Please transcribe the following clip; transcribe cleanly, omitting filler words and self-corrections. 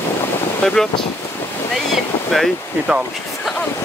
Det är blött. Nej! Nej, inte alls.